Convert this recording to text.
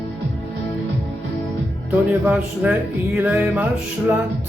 To nieważne, ile masz lat.